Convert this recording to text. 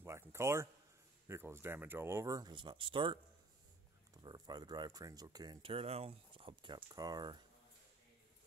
Black in color. Vehicle is damaged all over. Does not start. To verify the drivetrain is okay and teardown. It's a hubcap car.